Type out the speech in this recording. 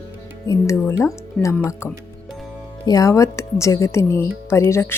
హిందువుల నమ్మకం. యావత్ జగతిని.